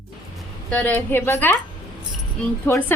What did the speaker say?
तर हे बघा, थोडंसं.